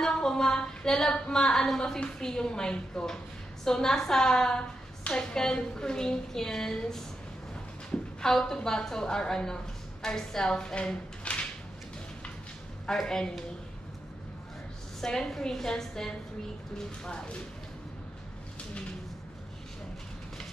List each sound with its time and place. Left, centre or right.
0.0 s a sound: centre
1.1 s a woman's voice: centre
13.0 s a woman's voice: centre
15.0 s a woman's voice: centre